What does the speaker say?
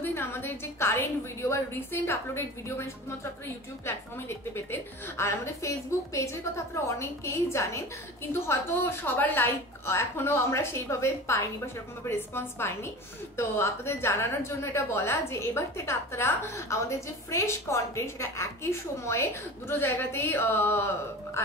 আমাদের যে current video বা recent uploaded video, মানে শুধুমাত্র আপনারা ইউটিউব প্ল্যাটফর্মে দেখতে পেতেন। আর আমাদের ফেসবুক পেজের কথা আপনারা অনেকেই জানেন, কিন্তু হয়তো সবার লাইক এখনো আমরা সেইভাবে পাইনি বা সেরকমভাবে রেসপন্স পাইনি। তো আপনাদের জানানোর জন্য এটা বলা যে এবার থেকে আপনারা আমাদের যে ফ্রেশ কন্টেন্ট সেটা একই সময়ে দুটো জায়গাতেই।